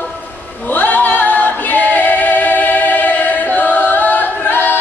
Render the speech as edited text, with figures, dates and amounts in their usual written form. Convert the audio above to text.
Об'єдо.